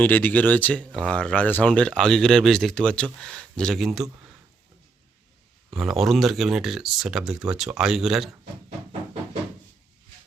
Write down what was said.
এদিকে রয়েছে। আর রাজা সাউন্ডের আগেকার বেশ দেখতে পাচ্ছ, যেটা কিন্তু মানে অরুণদার ক্যাবিনেটের সেট দেখতে পাচ্ছ আগেকার।